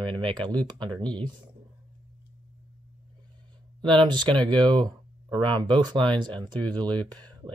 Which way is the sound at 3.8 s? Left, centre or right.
Centre.